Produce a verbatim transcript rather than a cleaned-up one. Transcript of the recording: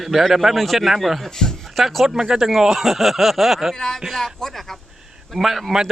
เดี๋ยวเดี๋ยวแป๊บนึงเช็ดน้ำก่อน ถ้าคดมันก็จะงอ เวลาเวลาคดอะครับ มันมัน